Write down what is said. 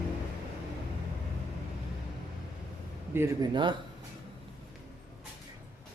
Bir bina.